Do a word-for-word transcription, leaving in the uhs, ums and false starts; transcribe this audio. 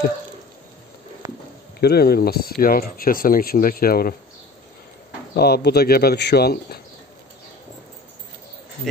Görüyor musun Yılmaz? Yavru, kesenin içindeki yavru. Aa, bu da gebelik şu an.